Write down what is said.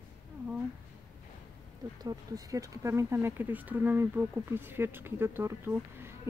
O, do tortu świeczki. Pamiętam, jak kiedyś trudno mi było kupić świeczki do tortu.